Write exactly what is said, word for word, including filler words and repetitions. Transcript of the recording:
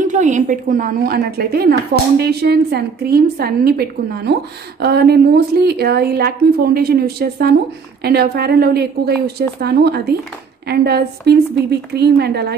దీంట్లో ఏం పెట్టుకున్నాను అన్నట్లయితే నా foundations and creams అన్నీ పెట్టుకున్నాను. నేను మోస్ట్లీ ఈ లాక్మే ఫౌండేషన్ యూస్ చేస్తాను and fair and lovely ఎక్కువగా యూస్ చేస్తాను అది, and spins BB cream and అలాగే.